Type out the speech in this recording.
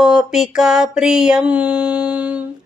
गोपिकाप्रियम्.